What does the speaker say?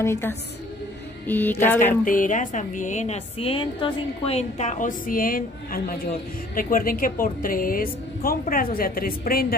Bonitas. Y las carteras también a 150 o 100 al mayor. Recuerden que por tres compras, o sea, tres prendas.